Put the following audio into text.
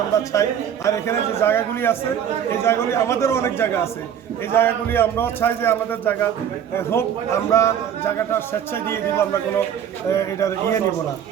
আমরা চাই। আর এখানে যে জায়গাগুলি আছে, এই জায়গাগুলি আমাদেরও অনেক জায়গা আছে, এই জায়গাগুলি আমরাও চাই যে আমাদের জায়গা হোক, আমরা জায়গাটা স্বেচ্ছায় দিয়ে দিব, আমরা কোনো এটার ইয়ে নিব না।